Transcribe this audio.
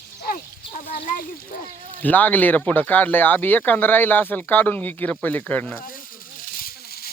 लागली रे पुढं काढलंय. आभी एखादा राहिला असेल काढून घे की रे पलीकडनं.